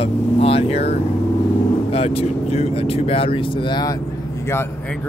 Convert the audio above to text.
On here, two batteries to that. You got anchor.